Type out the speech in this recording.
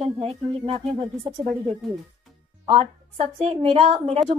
है कि मैं अपने घर की सबसे बड़ी बेटी हूँ और सबसे मेरा जो।